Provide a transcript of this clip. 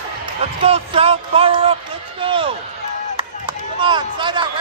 Let's go, South. Fire up. Let's go. Come on, side out.